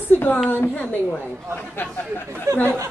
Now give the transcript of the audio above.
Cigar on Hemingway, right?